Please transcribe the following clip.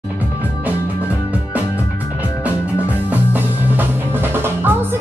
Als